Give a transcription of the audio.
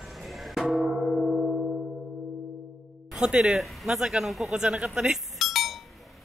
ホテル、まさかのここじゃなかったです。